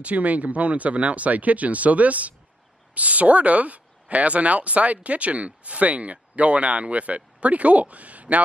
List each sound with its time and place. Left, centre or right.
0.0 s speech: right